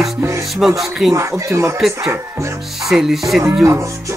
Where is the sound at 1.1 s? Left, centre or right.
Right.